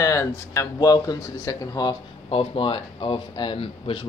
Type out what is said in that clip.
And welcome to the second half of my which.